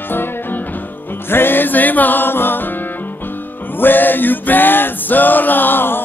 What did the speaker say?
Crazy mama, where you been so long?